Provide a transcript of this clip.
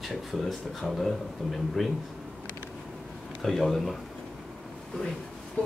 Check first the color of the membranes. 它咬人吗？对。